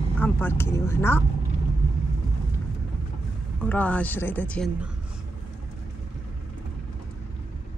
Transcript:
غنباركيو هنا وراها الجريدة ديالنا.